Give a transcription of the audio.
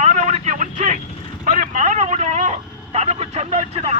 మానవుడికి ఉంచి మరి మానవుడు తనకు చెందాల్సిన.